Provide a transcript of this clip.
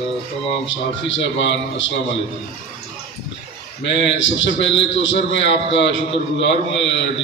तमाम सहाफ़ी साहबान, अस्सलाम वालेकुम। मैं सबसे पहले तो सर मैं आपका शुक्रगुजार हूँ।